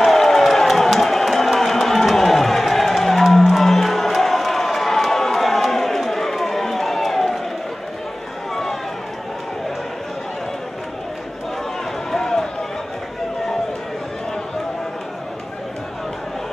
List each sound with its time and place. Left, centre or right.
0.0 s crowd: centre
12.1 s run: centre